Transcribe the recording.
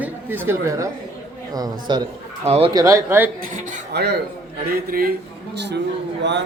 తీసుకెళ్ళిపోయారా? సరే, okay, right right. Ready, 3, 2, 1.